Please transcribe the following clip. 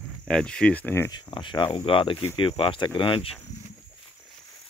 É difícil, né, gente? Achar o gado aqui, porque o pasto é grande.